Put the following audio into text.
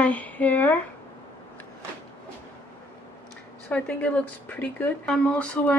My hair. So I think it looks pretty good. I'm also wearing